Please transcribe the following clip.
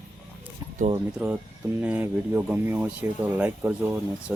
તો મિત્રો, તમને વિડીયો ગમ્યો હશે તો લાઈક કરજો અને.